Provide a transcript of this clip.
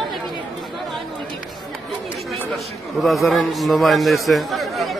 Bu da Azar'ın nümayəndəsi.